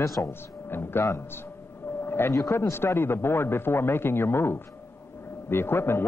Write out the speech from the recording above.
Missiles and guns. And you couldn't study the board before making your move. The equipment.